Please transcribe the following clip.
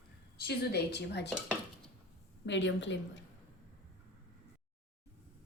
शिजू द्यायची भाजी मीडियम फ्लेमवर.